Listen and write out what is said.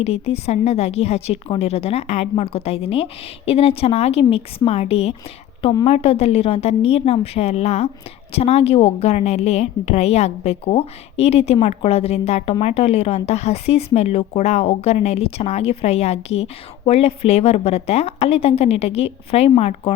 ಈ ರೀತಿ ಸಣ್ಣದಾಗಿ ಹಚ್ಚಿಟ್ಕೊಂಡಿರೋದನ್ನು ಆ್ಯಡ್ ಮಾಡ್ಕೋತಾ ಇದ್ದೀನಿ. ಇದನ್ನು ಚೆನ್ನಾಗಿ ಮಿಕ್ಸ್ ಮಾಡಿ ಟೊಮ್ಯಾಟೊದಲ್ಲಿರುವಂಥ ನೀರಿನ ಅಂಶ ಎಲ್ಲ ಚೆನ್ನಾಗಿ ಒಗ್ಗರಣೆಯಲ್ಲಿ ಡ್ರೈ ಆಗಬೇಕು. ಈ ರೀತಿ ಮಾಡ್ಕೊಳ್ಳೋದ್ರಿಂದ ಟೊಮ್ಯಾಟೊಲಿರುವಂಥ ಹಸಿ ಸ್ಮೆಲ್ಲು ಕೂಡ ಒಗ್ಗರಣೆಯಲ್ಲಿ ಚೆನ್ನಾಗಿ ಫ್ರೈ ಆಗಿ ಒಳ್ಳೆ ಫ್ಲೇವರ್ ಬರುತ್ತೆ. ಅಲ್ಲಿ ತನಕ ನೀಟಾಗಿ ಫ್ರೈ ಮಾಡ್ಕೊಂಡು.